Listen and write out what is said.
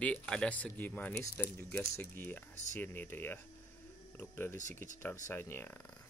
Jadi ada segi manis dan juga segi asin itu ya, untuk dari segi cita rasanya.